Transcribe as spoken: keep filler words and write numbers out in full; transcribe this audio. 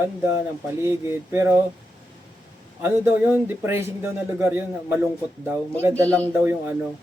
Ganda ng paligid. Pero, ano daw yun, depressing daw na lugar yun, malungkot daw. Maganda Hindi. lang daw yung ano,